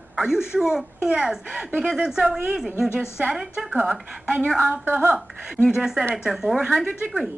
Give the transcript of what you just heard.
Are you sure? Yes, because it's so easy. You just set it to cook and you're off the hook. You just set it to 400 degrees.